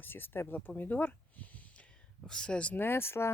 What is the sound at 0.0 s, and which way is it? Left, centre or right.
Speech, left.